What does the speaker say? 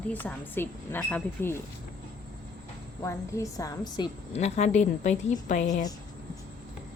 ที่ 30 นะคะพี่ๆ วันที่ 30 นะคะ เด่นไปที่ 8